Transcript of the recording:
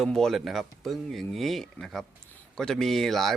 ม wallet นะครับ ปึ้งอย่างนี้นะครับ ก็จะมีหลาย